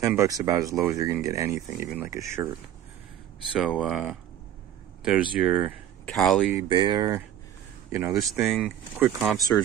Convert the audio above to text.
10 bucks about as low as you're gonna get anything, even like a shirt. So there's your Calibear, you know, this thing, quick comp search.